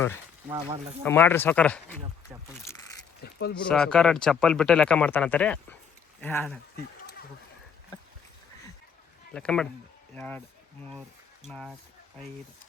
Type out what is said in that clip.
ಮಾಡ್ರಿ ಸಾಕಾರ. ಸಾಕಾರ ಚಪ್ಪಲ್ ಬಿಟ್ಟೆ ಲೆಕ್ಕ ಮಾಡ್ತಾನಂತಾರೆ. ಲೆಕ್ಕ ಮಾಡಿ. 2, 3, 4, 5.